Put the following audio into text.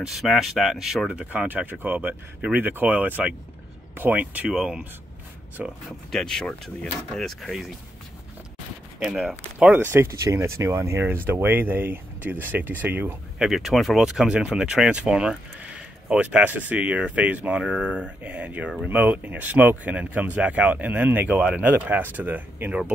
And smashed that and shorted the contactor coil. But if you read the coil, it's like 0.2 ohms. So dead short to the end. That is crazy. And part of the safety chain that's new on here is the way they do the safety. So you have your 24 volts comes in from the transformer, always passes through your phase monitor and your remote and your smoke, and then comes back out. And then they go out another pass to the indoor.